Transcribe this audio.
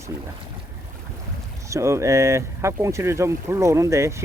학공치를 좀 불러오는데.